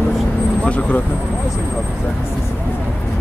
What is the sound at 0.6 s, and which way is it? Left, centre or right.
Vehicle, left.